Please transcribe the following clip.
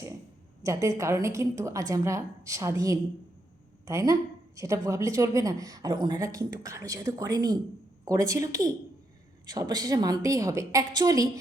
যাদের কারণে কিন্তু আজ আমরা স্বাধীন, তাই না? সেটা ভাবলে চলবে না। আর ওনারা কিন্তু কালো জাদু করেনি, করেছিল কি? সর্বশেষে মানতেই হবে। অ্যাকচুয়ালি।